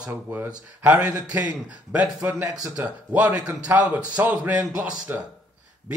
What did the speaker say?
Words, Harry the King, Bedford and Exeter, Warwick and Talbot, Salisbury and Gloucester. Be